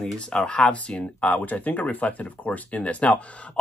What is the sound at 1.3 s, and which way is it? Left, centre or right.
Speech, left.